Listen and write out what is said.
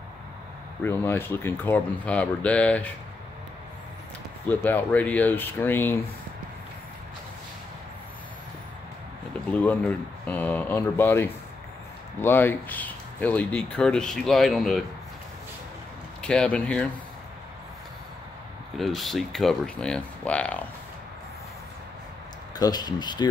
Real nice looking carbon fiber dash. Flip out radio screen. Got the blue underbody lights, LED courtesy light on the cabin here. Look at those seat covers, man. Wow. Custom steering.